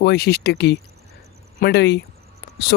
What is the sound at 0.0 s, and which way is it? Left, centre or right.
Speech, left.